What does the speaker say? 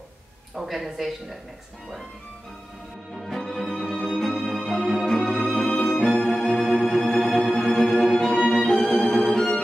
Organization that makes it work.